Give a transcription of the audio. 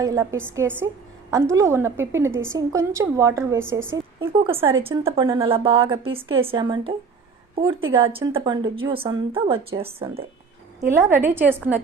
ఇలా పిసికేసి అందులో ఉన్న పిప్పిని తీసి ఇంకొంచెం వాటర్ వేసేసి ఇంకొకసారి చింతపండును అలా బాగా పిసికేసామంటే పూర్తిగా చింతపండు జ్యూస్ అంతా వచ్చేస్తుంది. ఇలా రెడీ చేసుకున్న.